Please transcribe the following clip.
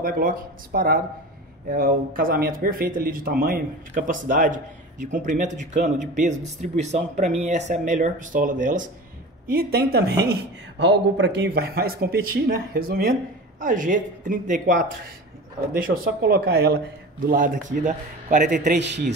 Da Glock, disparado. É o casamento perfeito ali de tamanho, de capacidade, de comprimento de cano, de peso, distribuição. Para mim essa é a melhor pistola delas. E tem também algo para quem vai mais competir, né? Resumindo, a G34. Deixa eu só colocar ela do lado aqui da 43X.